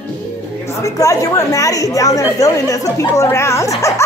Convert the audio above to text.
Just be glad you weren't Maddie down there filming this with people around.